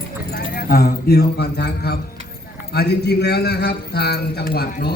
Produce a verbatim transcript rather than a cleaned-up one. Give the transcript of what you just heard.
อ่าพี่น้องควานช้างครับ อ่าจริงๆแล้วนะครับทางจังหวัดเนาะ